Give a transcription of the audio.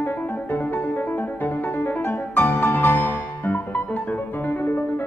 (no speech)